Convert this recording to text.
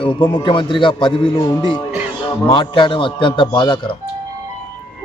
ఉప ముఖ్యమంత్రిగా పదవిలో ఉండి మాట్లాడడం అత్యంత బాధాకరం.